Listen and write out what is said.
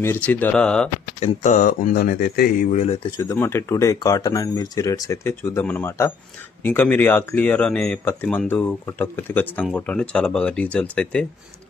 మిర్చి ధర ఎంత ఉందనేది అయితే ఈ వీడియోలో అయితే చూద్దాం. అంటే today cotton and మిర్చి రేట్స్ అయితే చూద్దాం అనమాట. ఇంకా మీరు ఈ క్లియర్ అనే పత్తి మందు కొట్టకపోతే ఖచ్చితంగా కొట్టండి, చాలా బాగా రిజల్ట్స్ అయితే.